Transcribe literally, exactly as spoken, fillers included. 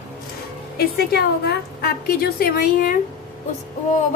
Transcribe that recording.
इससे क्या होगा, आपकी जो सेवई है उस वो।